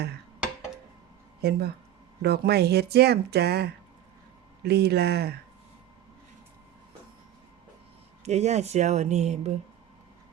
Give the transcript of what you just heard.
เห็นบ่ ดอกไม้เฮ็ดแยมจ้า ลีลา เดี๋ยวยายสิเอาอันนี้ให้เบิ่ง